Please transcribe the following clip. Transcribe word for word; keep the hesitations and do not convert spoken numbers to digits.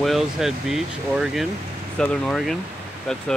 Whaleshead Beach, Oregon, Southern Oregon. That's a